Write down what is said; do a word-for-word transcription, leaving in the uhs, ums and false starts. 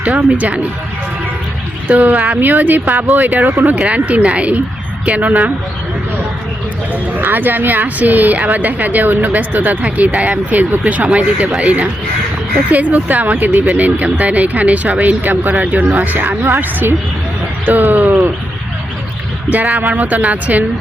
এটাও আমি জানি। তো আমিও যে পাবো এটারও কোনো গ্যারান্টি নাই, কেননা আজ আমি আসি, আবার দেখা যায় অন্য ব্যস্ততা থাকি, তাই আমি ফেসবুকে সময় দিতে পারি না। তো ফেসবুক তো আমাকে দিবে না ইনকাম, তাই না? এখানে সবাই ইনকাম করার জন্য আসে, আমিও আসছি। তো যারা আমার মতন আছেন।